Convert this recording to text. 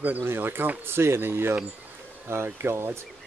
On here, I can't see any guards.